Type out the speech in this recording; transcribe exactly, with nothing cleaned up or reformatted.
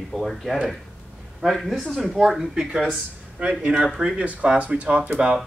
People are getting. Right? And this is important because, right, in our previous class we talked about